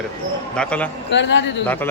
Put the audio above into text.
दाताला? कर. दाताला.